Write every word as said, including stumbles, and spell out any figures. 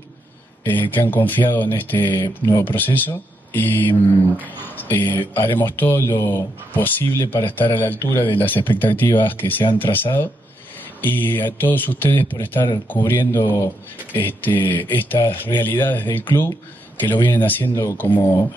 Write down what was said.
Eh, que han confiado en este nuevo proceso y eh, haremos todo lo posible para estar a la altura de las expectativas que se han trazado, y a todos ustedes por estar cubriendo este, estas realidades del club, que lo vienen haciendo como.